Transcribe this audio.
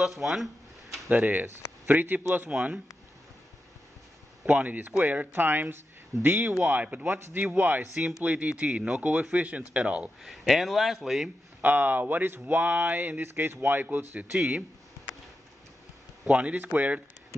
Plus 1, that is 3t plus 1, quantity squared, times dy. But what's dy? Simply dt, no coefficients at all. And lastly, what is y? In this case, y equals to t, quantity squared,